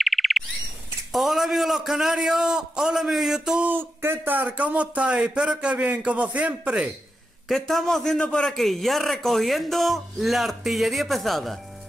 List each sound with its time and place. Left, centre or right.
0.0 s bird: centre
1.1 s a man's voice: centre
3.6 s speech: right
7.4 s a man's voice: centre